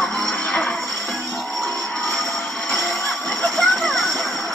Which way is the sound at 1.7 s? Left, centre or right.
Centre.